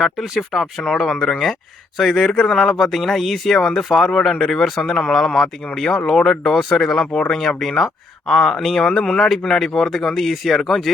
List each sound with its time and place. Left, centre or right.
0.0 s speech: centre
2.1 s speech: centre
2.5 s speech: centre
4.4 s speech: left
4.6 s speech: centre
6.4 s speech: centre